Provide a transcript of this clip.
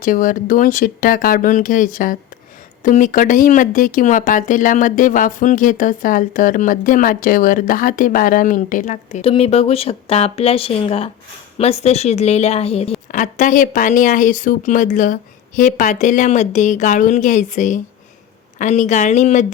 वर 2 शिट्ट्या काढून घ्यायच्यात. तुम्ही कढईमध्ये किंवा पातेल्यामध्ये वाफून घेत असाल तर मध्यम आचेवर 10 ते 12 मिनिटे लागते. तुम्ही बघू शकता आपल्या शेंगा मस्त शिजलेल्या आहेत. आता हे पाणी आहे सूपमधलं, हे पातेल्यामध्ये गाळून घ्यायचे आणि गाळणीमध्ये.